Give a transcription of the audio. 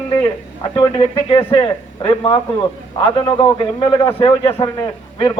అటువంటి వ్యక్తికి వేస్తే రేపు మాకు ఆదరణగా ఒక ఎమ్మెల్యేగా సేవ చేస్తారని మీరు.